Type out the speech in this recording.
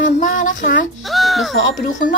านมากนะคะ เดี๋ยวขอออกไปดูข้างนอก